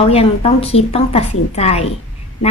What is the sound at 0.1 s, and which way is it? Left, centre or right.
Speech, centre.